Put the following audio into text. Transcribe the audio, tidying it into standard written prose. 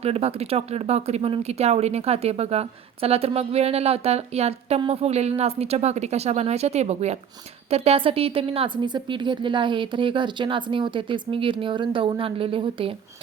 Chocolate भाकरी chocolate भाकरी म्हणून किती आवडीने खाते बघा. चला तर मग वेळ न लावता या टम्म फुगलेल्या नाचणीच्या भाकरी कशा बनवायच्या ते बघूयात. तर त्यासाठी इथं मी नाचणीचं पीठ घेतलेलं आहे. तर हे घरचे नाचणी होते, तेच मी गिरणीवरून दळून आणलेले होते.